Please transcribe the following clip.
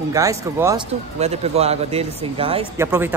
Com gás, que eu gosto. O Éder pegou a água dele sem gás. E aproveitar.